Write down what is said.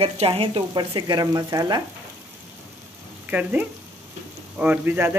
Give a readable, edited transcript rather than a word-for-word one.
अगर चाहें तो ऊपर से गरम मसाला कर दें और भी ज़्यादा।